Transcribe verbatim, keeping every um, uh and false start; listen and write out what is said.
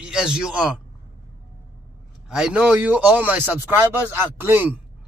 as you are. I know you, all my subscribers are clean.